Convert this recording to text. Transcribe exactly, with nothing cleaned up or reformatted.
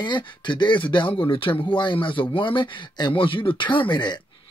Today is the day I'm gonna determine who I am as a woman. And once you determine that,